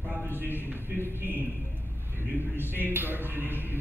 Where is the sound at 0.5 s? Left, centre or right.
Right.